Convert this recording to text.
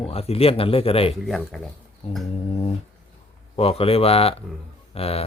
อาจสิเลี่ยงกันเลยก็ได้ สิเลี้ยงกันเลย อืมพ่อก็เลยว่า